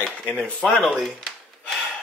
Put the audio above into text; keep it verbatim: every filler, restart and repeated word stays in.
And then finally,